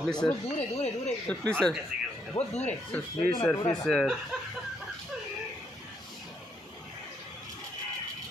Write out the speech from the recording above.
Please sir. दूर है, दूर है, दूर है। Sir please sir. बहुत दूर है। Sir please sir, please sir.